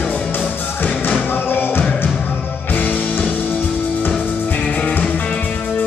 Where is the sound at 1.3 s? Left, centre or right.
Left.